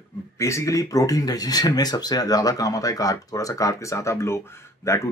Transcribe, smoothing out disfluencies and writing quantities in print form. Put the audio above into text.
Basically protein digestion में सबसे ज़्यादा काम आता है कार्ब। थोड़ा सा कार्ब के साथ आप लो, that would.